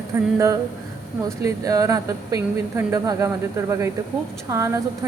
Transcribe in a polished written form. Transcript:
थंड मोस्टली राहतात पेंग्विन थंड भागामध्ये. तर बघा, इथे खूप छान असं थंड.